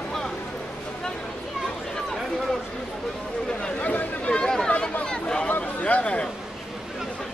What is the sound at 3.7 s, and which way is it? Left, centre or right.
Chatter, left.